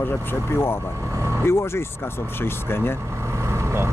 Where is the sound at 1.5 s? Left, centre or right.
Left.